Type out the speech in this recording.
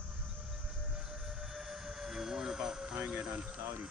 They warn about trying it on Saudi.